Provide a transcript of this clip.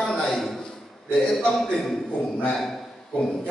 Này để tâm tình cùng mẹ cùng.